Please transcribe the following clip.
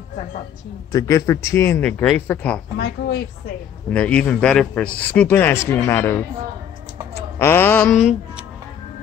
I brought tea. They're good for tea and they're great for coffee. Microwave safe. And they're even better for scooping ice cream out of.